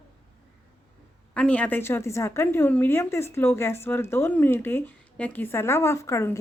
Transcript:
आणि आता याच्यावरती झाकण ठेवून मीडियम ते स्लो गॅसवर 2 मिनिटे या किसाला वाफ काढून घ्या.